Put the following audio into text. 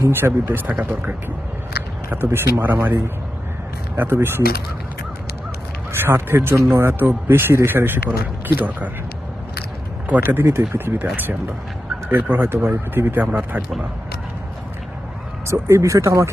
হিংসা বিদ্বেষ থাকা দরকার কি? এত বেশি মারামারি, এত বেশি স্বার্থের জন্য এত বেশি রেষারেষি করার কি দরকার? কয়টা দিনই তো এই পৃথিবীতে আছি আমরা, এরপর হয়তো বা এই পৃথিবীতে আমরা আর থাকবো না। সো এই বিষয়টা আমাকে